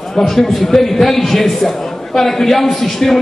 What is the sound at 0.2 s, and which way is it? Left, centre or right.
A man's voice, centre.